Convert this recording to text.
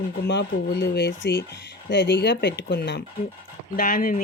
కుంకుమ పువ్వులు వేసి రెడీగా పెట్టుకున్నాం. దానిని.